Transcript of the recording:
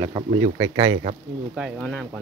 นะครับ มันอยู่ใกล้ๆ ครับ มันอยู่ใกล้ เอาน้ำก่อน